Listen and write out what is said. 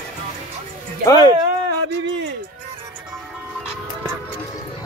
ओए हबीबी।